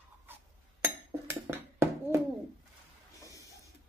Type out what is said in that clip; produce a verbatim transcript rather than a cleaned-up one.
Ooh.